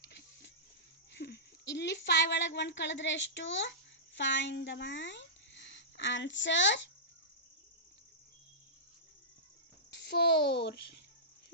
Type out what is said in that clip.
ಇಲ್ಲಿ 5 ಒಳಗೆ 1 ಕಳೆದ್ರೆ ಎಷ್ಟು? Find the my answer 4.